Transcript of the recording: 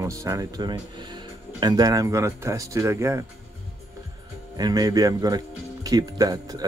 Sent it to me, and then I'm gonna test it again, and maybe I'm gonna keep that.